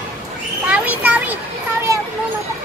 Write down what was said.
Sorry, sorry, sorry.